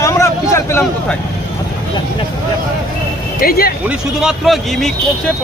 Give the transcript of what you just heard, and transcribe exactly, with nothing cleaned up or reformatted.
আমরা বিচার পেলাম কোথায়? এই যে উনি শুধুমাত্র গিমিক করছে।